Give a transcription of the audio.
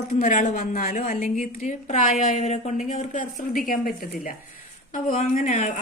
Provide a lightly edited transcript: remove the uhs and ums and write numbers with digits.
പുറത്തുനിന്ന് ഒരാൾ വന്നാലോ അല്ലെങ്കിൽ ഇത്തിരി പ്രായമായവരൊക്കെ ഉണ്ടെങ്കിൽ അവർക്ക് ശ്രദ്ധിക്കാൻ പറ്റത്തില്ല. അപ്പോൾ അങ്ങനെ.